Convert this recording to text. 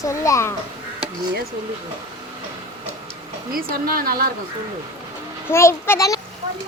சொல்ல. நீயே சொல்லு. நீ சொன்னா நல்லா இருக்கும், சொல்லு. நான் இப்பதானே.